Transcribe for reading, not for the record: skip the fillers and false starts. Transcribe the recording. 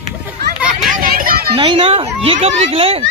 नहीं ना, ये कब निकले?